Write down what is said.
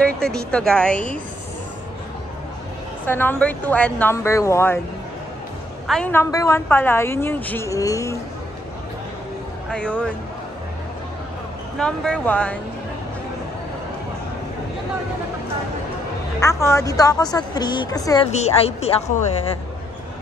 To dito, guys. Sa number 2 and number 1. Ay, yung number 1 pala, yun yung GA. Ayun. Number 1. Ako, dito ako sa 3 kasi VIP ako eh.